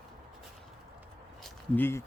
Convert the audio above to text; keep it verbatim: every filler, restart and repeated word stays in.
이게.